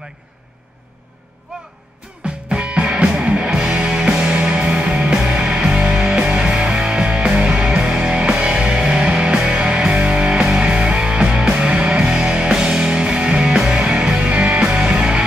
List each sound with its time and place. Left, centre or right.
2.2 s music: right